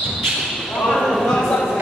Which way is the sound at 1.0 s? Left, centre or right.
Centre.